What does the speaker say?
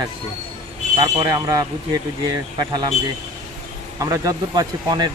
থাকছে। তারপরে আমরা বুঝিয়ে টুঝিয়ে পাঠালাম যে আমরা যতদূর পাচ্ছি পণের।